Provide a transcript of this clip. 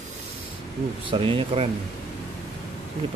Saringannya keren. Ini.